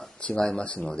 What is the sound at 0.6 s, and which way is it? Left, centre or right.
Speech, left.